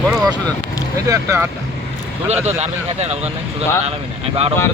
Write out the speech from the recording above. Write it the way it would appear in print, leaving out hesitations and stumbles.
কোনো অসুবিধা নেই, এটা একটা আড্ডা। সুগার তো ধার্মিক খাইতে না, বুঝেন নাই? সুগার আলামি না। আমি 12টা।